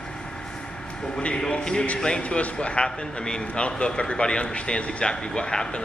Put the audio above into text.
But what they don't Can you explain to us what happened? I mean, I don't know if everybody understands exactly what happened.